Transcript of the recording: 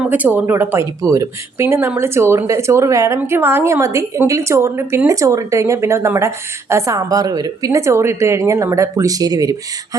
നമുക്ക് ചോറിന്റെ കൂടെ പരിപ്പ് വരും. പിന്നെ നമ്മൾ ചോറ് വേണമെങ്കിൽ വാങ്ങിയാൽ മതി, എങ്കിലും ചോറിന് പിന്നെ ചോറിട്ട് കഴിഞ്ഞാൽ പിന്നെ നമ്മുടെ സാമ്പാർ വരും. പിന്നെ ചോറിട്ട് കഴിഞ്ഞാൽ നമ്മുടെ പുളിശ്ശേരി വരും.